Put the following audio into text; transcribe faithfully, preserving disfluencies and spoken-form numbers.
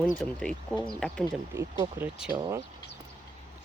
점도 있고 나쁜 점도 있고 그렇죠.